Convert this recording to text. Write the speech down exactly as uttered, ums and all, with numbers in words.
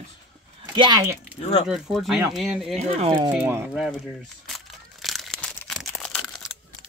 Get out of here. You're up. Android fourteen and Android fifteen, Ravagers.